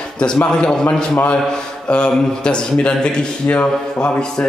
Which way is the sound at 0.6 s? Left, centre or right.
Centre.